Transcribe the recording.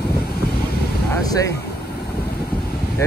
I say.